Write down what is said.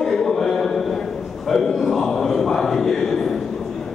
给我们很好的文化营养。